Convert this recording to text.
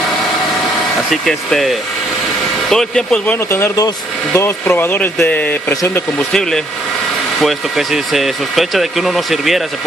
Así que todo el tiempo es bueno tener dos probadores de presión de combustible, puesto que si se sospecha de que uno no sirviera, se puede.